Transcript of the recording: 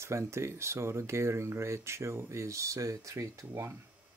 20, so the gearing ratio is 3 to 1.